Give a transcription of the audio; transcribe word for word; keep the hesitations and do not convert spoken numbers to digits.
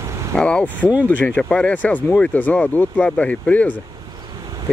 Olha lá ao fundo, gente, aparecem as moitas, ó, do outro lado da represa.